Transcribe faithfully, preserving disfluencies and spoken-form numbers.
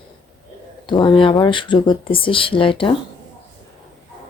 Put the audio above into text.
তো আমি আবার শুরু করতেছি সেলাইটা।